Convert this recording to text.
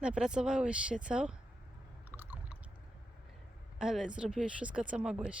Napracowałeś się, co? Ale zrobiłeś wszystko, co mogłeś.